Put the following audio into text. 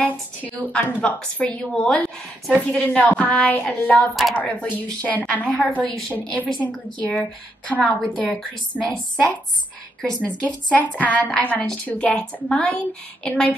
To unbox for you all. So if you didn't know, I love I Heart Revolution, and I Heart Revolution every single year come out with their Christmas sets, Christmas gift sets, and I managed to get mine in my